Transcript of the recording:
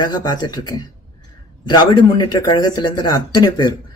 அழகாக பார்த்துட்டு இருக்கேன். திராவிட முன்னேற்ற கழகத்திலேருந்து நான் அத்தனை பேர்.